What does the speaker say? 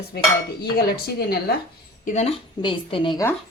ಬೇಕಾಯ್ತು. ಈಗ ಲಟ್ಸಿದ್ದೀನೆಲ್ಲ, ಇದನ್ನು ಬೇಯಿಸ್ತೇನೆ ಈಗ.